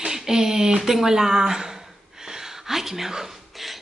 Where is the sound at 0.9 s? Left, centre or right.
Centre.